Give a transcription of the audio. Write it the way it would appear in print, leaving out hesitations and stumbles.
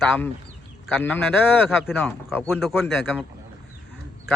ตามกันนำแน่เด้อครับพี่น้องขอบคุณทุกคนแต่กำ